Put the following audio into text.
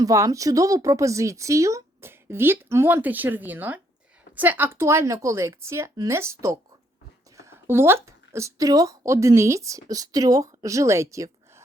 Вам чудову пропозицію від Monte Cervino. Це актуальна колекція не сток. Лот з трьох одиниць, з трьох жилетів.